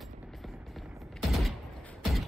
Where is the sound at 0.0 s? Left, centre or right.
Centre.